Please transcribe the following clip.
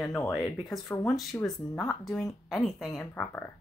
Annoyed because for once she was not doing anything improper.